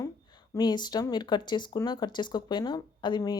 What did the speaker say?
మీ ఇష్టం, మీరు కట్ చేసుకున్నా కట్ చేసుకోకపోయినా అది మీ.